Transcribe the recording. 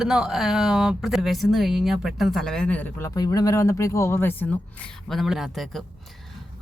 പ്രത്യേകം വിശന്ന് കഴിഞ്ഞ് കഴിഞ്ഞാൽ പെട്ടെന്ന് തലവേദന കയറിക്കുള്ളൂ. അപ്പോൾ ഇവിടെ വരെ വന്നപ്പോഴേക്കും ഓവർ വിശന്നു. അപ്പോൾ നമ്മളതിനകത്തേക്ക്.